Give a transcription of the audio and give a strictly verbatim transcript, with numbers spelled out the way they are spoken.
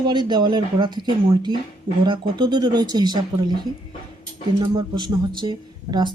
বাড়ির দেওয়ালের গোড়া থেকে মইটির গোড়া কত দূরে রয়েছে হিসাব করে লিখি। তিন নম্বর প্রশ্ন হচ্ছে, রাস্তা।